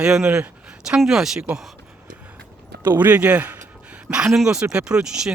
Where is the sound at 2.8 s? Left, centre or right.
Right.